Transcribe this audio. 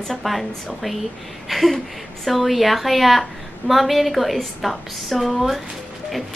Sa pants, okay? So, yeah, kaya mga binili ko is tops. So, ito.